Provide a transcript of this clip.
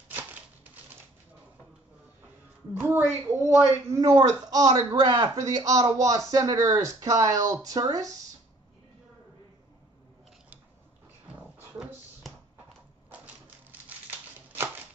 Great White North autograph for the Ottawa Senators, Kyle Turris. Kyle Turris.